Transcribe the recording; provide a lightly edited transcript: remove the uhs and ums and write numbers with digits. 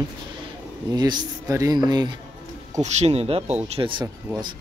Есть старинные кувшины, да, получается, у вас?